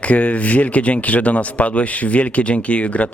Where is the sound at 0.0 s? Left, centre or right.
Left.